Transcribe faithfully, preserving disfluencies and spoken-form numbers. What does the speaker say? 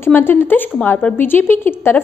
मुख्यमंत्री नीतीश कुमार पर बीजेपी की तरफ।